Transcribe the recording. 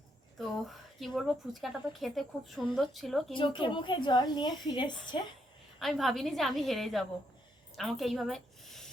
তো কি বলবো, ফুচকাটা তো খেতে খুব সুন্দর ছিল, কিন্তু চোখে মুখে জল নিয়ে ফিরে এসছে। আমি ভাবিনি যে আমি হেরে যাব। আমাকে এইভাবে।